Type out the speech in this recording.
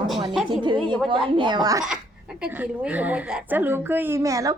งวดนี้สิถืกอีกบ่อีแม่วะ มันก็สิลุยก็บ่จัก สรุปคืออีแม่ลาว